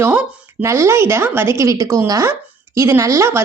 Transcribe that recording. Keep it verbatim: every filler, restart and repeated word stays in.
நல்லா இதை வதக்கி விட்டுக்கோங்க. இது நல்லா.